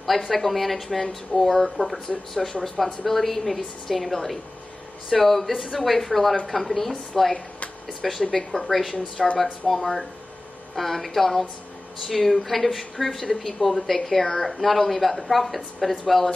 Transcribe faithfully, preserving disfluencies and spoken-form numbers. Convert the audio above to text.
Life cycle management or corporate so- social responsibility, maybe sustainability. So this is a way for a lot of companies, like especially big corporations, Starbucks, Walmart, uh, McDonald's, to kind of prove to the people that they care not only about the profits, but as well as